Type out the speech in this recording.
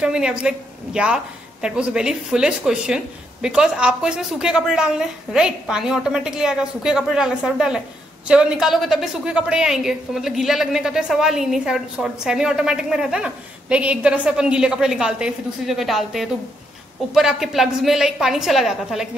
नहीं। I was like, yeah, that was a very foolish question, because आपको इसमें सूखे कपड़े डालने हैं, राइट? पानी ऑटोमेटिकली आएगा, सूखे कपड़े डालने, सर्फ डालने, जब आप निकालोगे तब भी सूखे कपड़े आएंगे, तो मतलब गीला लगने का तो सवाल ही नहीं। सेमी ऑटोमेटिक में रहता है ना, लाइक एक तरह से अपन गीले कपड़े निकालते हैं फिर दूसरी जगह डालते हैं, तो ऊपर आपके प्लग्स में लाइक पानी चला जाता था। लाइक।